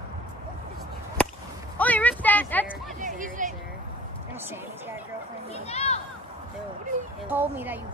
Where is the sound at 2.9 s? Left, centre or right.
Right.